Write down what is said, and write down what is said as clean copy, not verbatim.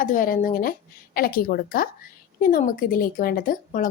അതുവരെ ഒന്നിങ്ങനെ ഇളക്കി കൊടുക്കുക. ഇനി നമുക്കിതിലേക്ക് വേണ്ടത് മുളക്.